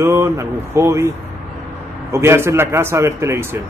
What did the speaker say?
¿Algún hobby? ¿O quedarse en la casa a ver televisión?